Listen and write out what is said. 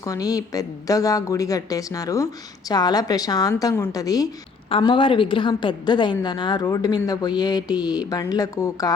పెద్దగా గుడి కట్టేసినారు. చాలా ప్రశాంతంగా ఉంటది. అమ్మవారి విగ్రహం పెద్దదైందన రోడ్డు మీద పోయేటి బండ్లకు.